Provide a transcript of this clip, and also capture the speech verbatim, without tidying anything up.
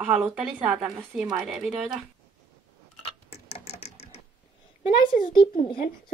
Haluatte lisää tämmöisiä My Day-videoita. Mä näin sen sun tippumisen. Se.